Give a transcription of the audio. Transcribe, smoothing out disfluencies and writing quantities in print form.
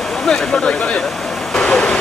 ഒന്ന് ഇങ്ങോട്ട്.